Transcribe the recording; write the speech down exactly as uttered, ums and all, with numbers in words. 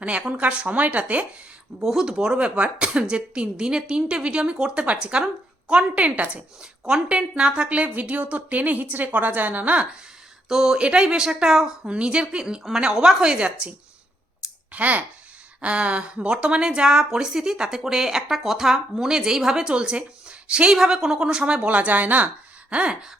মানে এখনকার সময়টাতে বহুত বড় ব্যাপার যে তিন দিনে তিনটে ভিডিও আমি করতে পারছি, কারণ কন্টেন্ট আছে। কন্টেন্ট না থাকলে ভিডিও তো টেনে হিচড়ে করা যায় না, না? তো এটাই বেশ একটা নিজের মানে অবাক হয়ে যাচ্ছি। হ্যাঁ, বর্তমানে যা পরিস্থিতি তাতে করে একটা কথা মনে যেইভাবে চলছে সেইভাবে কোনো কোনো সময় বলা যায় না। হ্যাঁ।